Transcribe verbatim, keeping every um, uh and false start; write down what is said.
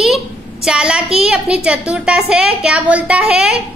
चालाकी, अपनी चतुरता से क्या बोलता है?